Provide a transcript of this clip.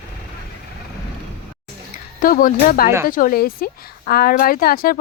তো বন্ধুরা, বাড়িতে চলে এসেছি। আর বাড়িতে আসার